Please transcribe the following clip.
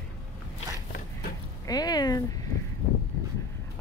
And